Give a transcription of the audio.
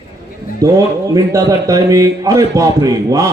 2 मिनिटाचा टायमिंग. अरे बापरे, वा.